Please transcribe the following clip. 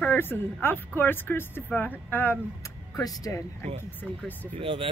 Person, of course, Christopher, Christian. I keep saying Christopher. You know,